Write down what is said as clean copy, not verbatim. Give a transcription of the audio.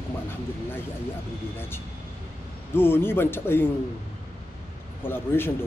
Kuma alhamdulillahi an yi abin da ya dace. Do ni ban taɓa yin collaboration da.